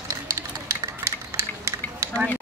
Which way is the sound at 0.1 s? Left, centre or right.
Right.